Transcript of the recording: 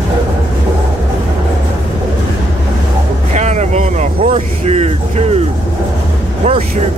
We're kind of on a horseshoe too. Horseshoe.